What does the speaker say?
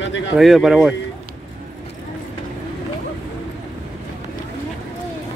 Traído de Paraguay.